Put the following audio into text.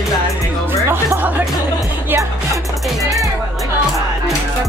Bad hangover. Yeah. Oh, I like that.